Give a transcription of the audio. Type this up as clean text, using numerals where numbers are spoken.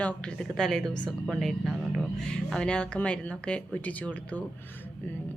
ഡോക്ടറെ അടുത്തേക്ക് തലേ ദിവസമൊക്കെ കൊണ്ടുപോയിട്ടുണ്ടായിരുന്നു കേട്ടോ. അവനതൊക്കെ മരുന്നൊക്കെ ഉറ്റിച്ചു കൊടുത്തു.